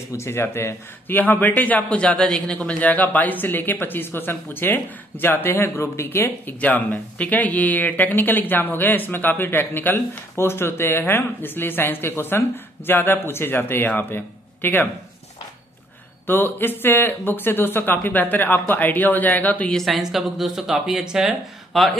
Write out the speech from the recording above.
पूछे जाते हैं। तो यहाँ वेटेज आपको ज्यादा देखने को मिल जाएगा, 22 से लेके 25 क्वेश्चन पूछे जाते हैं ग्रुप डी के एग्जाम में, ठीक है। ये टेक्निकल एग्जाम हो गया, इसमें काफी टेक्निकल पोस्ट होते हैं, इसलिए साइंस के क्वेश्चन ज्यादा पूछे जाते हैं यहाँ पे, ठीक है। तो इससे बुक से दोस्तों काफी बेहतर आपको आइडिया हो जाएगा। तो ये साइंस का बुक दोस्तों काफी अच्छा है और।